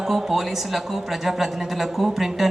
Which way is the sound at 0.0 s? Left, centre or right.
Centre.